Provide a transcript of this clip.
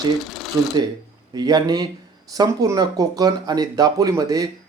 चुलते यांनी संपूर्ण कोकण आणि दापोलीमध्ये.